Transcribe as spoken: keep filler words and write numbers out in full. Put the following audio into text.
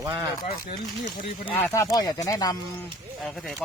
ว่า ไปเดี๋ยวนี่พอดีพอดี อ่าถ้าพ่ออยากจะแนะนำเอ่อเกษตรกร